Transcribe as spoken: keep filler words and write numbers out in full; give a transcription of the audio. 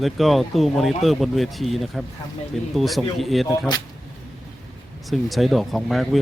และก็ตู้มอนิเตอร์บนเวทีนะครับ เป็นตู้ทรง พี เอส นะครับ ซึ่งใช้ดอกของ Mark